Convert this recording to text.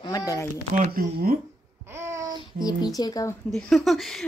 मत डराइए। ये पीछे का देखो।